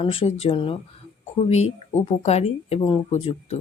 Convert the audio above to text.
মানুষের জন্য খুবই উপকারী এবং উপযুক্ত।